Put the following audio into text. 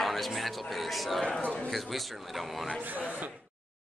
On his mantelpiece, so, because we certainly don't want it.